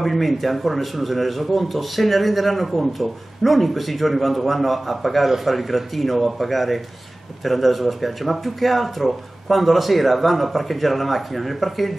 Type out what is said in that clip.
Probabilmente ancora nessuno se ne è reso conto, se ne renderanno conto non in questi giorni quando vanno a pagare o a fare il grattino o a pagare per andare sulla spiaggia, ma più che altro quando la sera vanno a parcheggiare la macchina nel parcheggio.